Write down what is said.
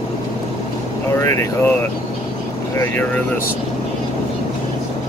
Alrighty, hold it. I gotta get rid of this.